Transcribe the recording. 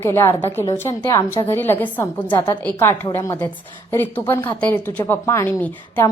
केले अर्धा किलोचे आणि ते आमच्या घरी लगेच संपून जातात एका आठवड्यामध्येच. रितू पण खाते, रितूचे पप्पा आणि मी.